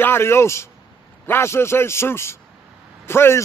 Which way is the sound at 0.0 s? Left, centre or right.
Left.